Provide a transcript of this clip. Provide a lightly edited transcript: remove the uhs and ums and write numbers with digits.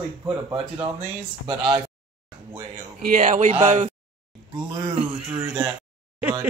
Put a budget on these, but I way over. Yeah, we both blew through that budget.